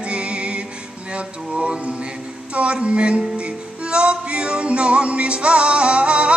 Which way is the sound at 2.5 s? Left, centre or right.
Right.